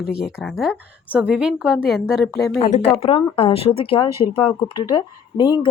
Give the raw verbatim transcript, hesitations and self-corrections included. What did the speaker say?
கேட்குறாங்க. ஸோ விவின்க்கு வந்து எந்த ரிப்ளையுமே. அதுக்கப்புறம் ஸ்ருதிகா ஷில்பாவை கூப்பிட்டுட்டு நீங்கள்.